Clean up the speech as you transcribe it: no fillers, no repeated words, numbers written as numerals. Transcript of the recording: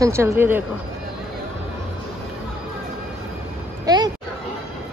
चल रही है देखो।